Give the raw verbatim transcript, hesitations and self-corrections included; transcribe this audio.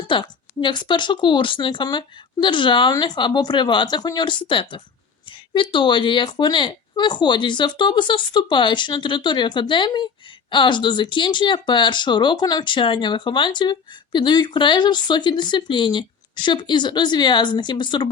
Так, як з першокурсниками в державних або приватних університетах. Відтоді, як вони виходять з автобуса, вступаючи на територію академії, аж до закінчення першого року навчання вихованців піддають вкрай жорстокій дисципліні, щоб із розв'язаних і безтурботних.